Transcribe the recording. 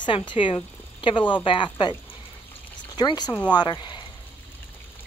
Them to give a little bath, but drink some water.